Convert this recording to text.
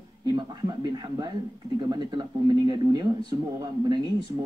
Imam Ahmad bin Hanbal ketika mana telah pun meninggal dunia, semua orang menangis, semua.